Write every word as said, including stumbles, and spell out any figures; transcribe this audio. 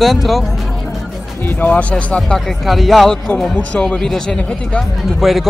Dentro y no haces ataque cardial como muchas bebidas energéticas. Tú puedes.